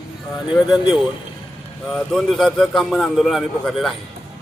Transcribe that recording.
निवेदन देऊन 2 दिवसाचं काम बंद आंदोलन आम्ही पुकारलेलं आहे.